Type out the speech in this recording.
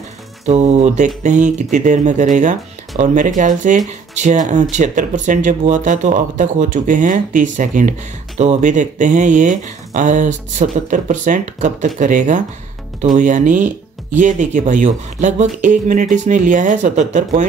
तो देखते हैं कितनी देर में करेगा। और मेरे ख्याल से 76% जब हुआ था तो अब तक हो चुके हैं 30 सेकंड। तो अभी देखते हैं ये 77% कब तक करेगा। तो यानी ये देखिए भाइयों, लगभग 1 मिनट इसने लिया है 77.